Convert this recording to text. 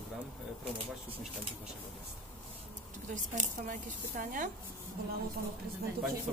Program promować wśród mieszkańców naszego miasta. Czy ktoś z Państwa ma jakieś pytania? Bolało panu prezydentowi. Państwo.